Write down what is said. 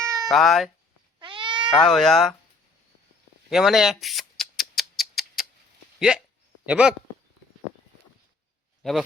काय काय होया? ये म्हणे, ये, हे बघ, हे बघ.